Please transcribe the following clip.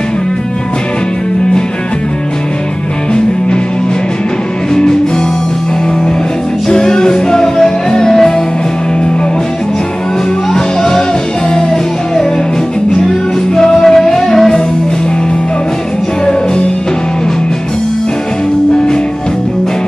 It's a true story. Oh, it's true. Oh, yeah, yeah. It's a true story. Oh, it's true.